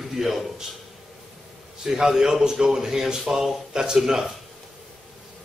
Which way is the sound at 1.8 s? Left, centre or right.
Centre.